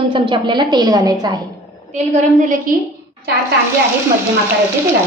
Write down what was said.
2 चमचे आपल्याला तेल घालायचं आहे. तेल गरम झालं की 4 कांदे आहेत मध्यम आकाराचे, ते घालायचे.